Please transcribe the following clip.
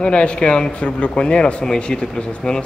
Nu, reiškia, ant siurbliuko nėra sumaišyti pliusas minusas.